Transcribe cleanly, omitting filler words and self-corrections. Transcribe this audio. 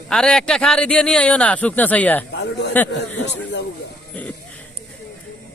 আরে একটা খারি দিয়ে নিয়ে আইও না শুকনা চাইয়া।